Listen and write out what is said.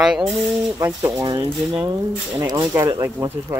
I only like the orange in those, and I only got it like once or twice.